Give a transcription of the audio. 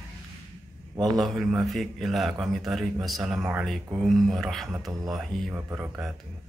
Wallahul muwaffiq ila aqwamit thoriq. Wassalamualaikum warahmatullahi wabarakatuh.